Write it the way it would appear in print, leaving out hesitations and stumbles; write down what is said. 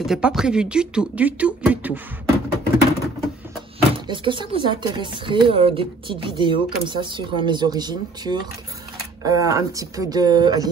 C'était pas prévu du tout, du tout, du tout. Est-ce que ça vous intéresserait des petites vidéos comme ça sur mes origines turques, un petit peu de...